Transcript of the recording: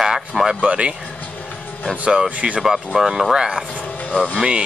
Attacked my buddy, and so she's about to learn the wrath of me.